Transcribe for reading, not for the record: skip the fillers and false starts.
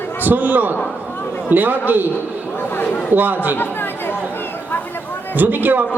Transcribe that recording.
সুন্নত, নেওয়া কি ওয়াজিব। যদি কেউ।